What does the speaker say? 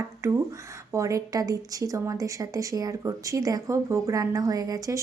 2 পরেরটা দিচ্ছি, তোমাদের সাথে শেয়ার করছি। দেখো ভোগ রান্না হয়ে গেছে।